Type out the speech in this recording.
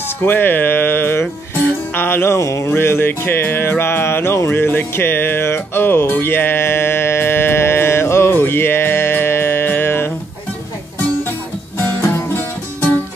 Square. I don't really care, I don't really care. Oh yeah, oh yeah.